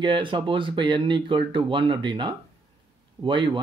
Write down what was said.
இங்கே சப்போஸ் இப்போ n equal to 1 அப்படின்னா y1.